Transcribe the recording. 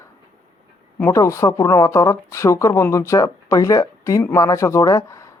मोठ्या उत्साहपूर्ण वातावरणात शेवकर बंधूंच्या पहिल्या तीन मानाच्या जोड्या